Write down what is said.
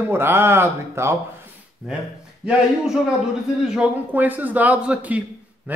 Demorado e tal, né? E aí os jogadores eles jogam com esses dados aqui, né?